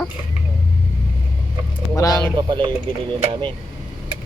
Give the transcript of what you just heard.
Kukulangin pa pala yung binili namin.